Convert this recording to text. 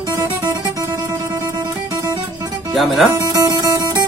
ရမယ်နော်။